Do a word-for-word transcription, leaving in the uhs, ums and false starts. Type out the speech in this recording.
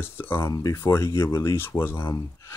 Um, before he get released was um.